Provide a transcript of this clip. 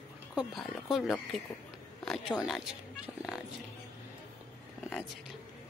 খুব ভালো, খুব লক্ষ্মী কুকুর। আর সোনা ছেলে, সোনা ছেলে, সোনা ছেলে।